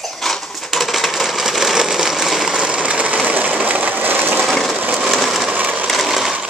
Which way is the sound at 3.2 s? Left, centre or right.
Right.